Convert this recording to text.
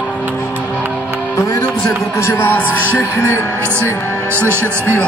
To je dobře, protože vás všechny chci slyšet zpívat.